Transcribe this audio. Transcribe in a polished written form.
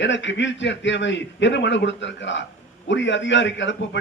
எனக்கு wheel chair தேவை என்று மனு கொடுத்திருக்கிறார். உரிய அதிகாரிக்கு அனுப்பப்பட்டு.